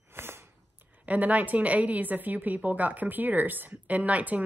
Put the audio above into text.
In the 1980s, a few people got computers. In